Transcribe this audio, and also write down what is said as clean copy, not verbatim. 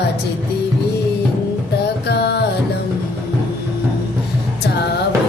దాచితివి ఇంతకాలం. చావు.